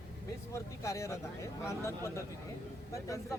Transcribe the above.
बेसवरती कार्यरत आहेत मानधन पद्धतीने, तर त्यांचा.